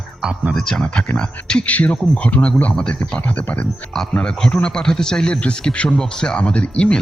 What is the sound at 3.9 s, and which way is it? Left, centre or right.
Speech, centre.